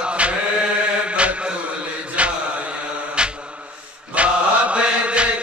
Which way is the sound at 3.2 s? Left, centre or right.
Centre.